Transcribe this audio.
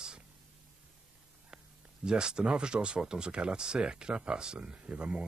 Gästerna har förstås fått de så kallat säkra passen, i vad mån.